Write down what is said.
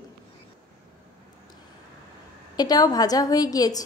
এটাও ভাজা হয়ে গিয়েছে।